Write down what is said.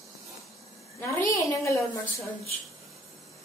நிறைய எண்ணங்கள் அவர் மனசுல வந்துச்சு.